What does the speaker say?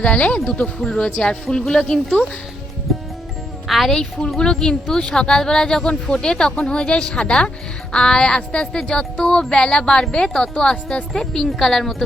ডালে দুটো ফুল রয়েছে। আর এই ফুলগুলো কিন্তু সকালবেলা যখন ফোটে তখন হয়ে যায় সাদা, আর আস্তে আস্তে যত বেলা বাড়বে তত আস্তে আস্তে পিঙ্ক কালার মতো।